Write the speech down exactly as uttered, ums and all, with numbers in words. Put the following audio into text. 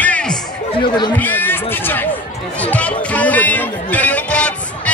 Please, please, teachers, stop throwing the yogurt.